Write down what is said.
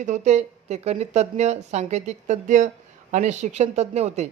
होते. ते गणितज्ञ, सांकेतिक तज्ज्ञ आणि शिक्षणतज्ज्ञ होते.